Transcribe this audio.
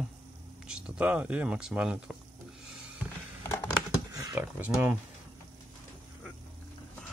Частота и максимальный ток. Так, возьмем.